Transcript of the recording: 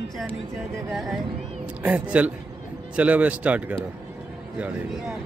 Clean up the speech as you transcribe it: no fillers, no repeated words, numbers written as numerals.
ऊंचा नीचा जगह है। चलो अब स्टार्ट करो गाड़ी को।